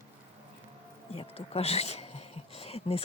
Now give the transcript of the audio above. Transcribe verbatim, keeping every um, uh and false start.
Як то кажуть, не.